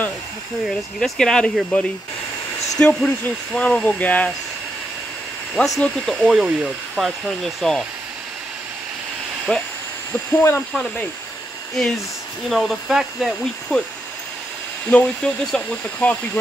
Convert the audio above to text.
Come here, let's get out of here, buddy. Still producing flammable gas. Let's look at the oil yield before I turn this off. But the point I'm trying to make is, you know, the fact that we put, you know, we filled this up with the coffee.